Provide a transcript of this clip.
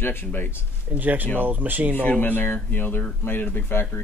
Injection baits. Injection molds, machine molds. Shoot them in there. You know, they're made in a big factory.